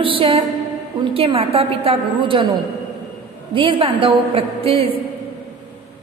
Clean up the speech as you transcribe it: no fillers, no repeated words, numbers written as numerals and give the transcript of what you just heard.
મનુષ્ય ઉનકે માતા પિતા, ગુરુજનો, દેશ બાંધવો પ્રત્યે.